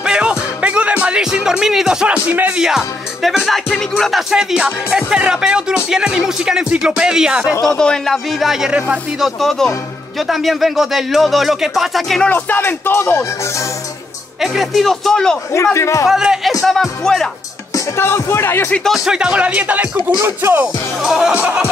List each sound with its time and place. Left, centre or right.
0.0 s music: centre
2.6 s speech: centre
3.9 s music: centre
7.6 s speech: centre
9.2 s speech: centre
12.2 s speech: centre
14.4 s speech: centre
15.5 s speech: left
16.1 s speech: centre
17.7 s speech: left
18.9 s music: centre
20.2 s music: right
20.6 s speech: centre